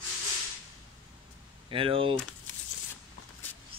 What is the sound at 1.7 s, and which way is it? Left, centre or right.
Speech, centre.